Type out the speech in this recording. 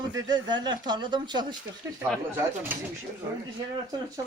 Dede derler tarlada mı çalıştır? Tarla zaten bizim işimiz o. Önce jeneratörü.